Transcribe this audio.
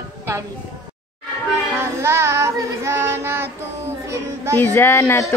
Tadi. Hala khizanatu fil baiti. Khizanatu.